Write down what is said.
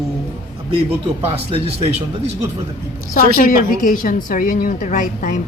Be able to pass legislation that is good for the people. So after your vacation, sir, yun yung the right time.